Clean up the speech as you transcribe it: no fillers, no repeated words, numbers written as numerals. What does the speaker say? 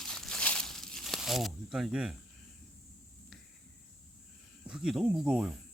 일단 이게 흙이 너무 무거워요.